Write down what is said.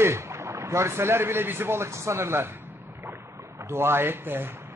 Görseler bile bizi balıkçı sanırlar. Dua et de.